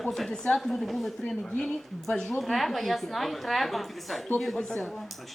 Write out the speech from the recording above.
По 50 люди були 3 неділі без жодної Треба, я копійки. знаю, треба. 150.